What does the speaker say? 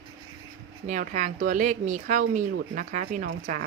แนวทางตัวเลขมีเข้ามีหลุดนะคะ พี่น้องจ๋า